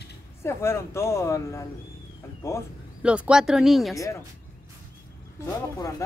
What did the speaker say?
Se fueron todos al pozo. Los cuatro niños. Solo por andar.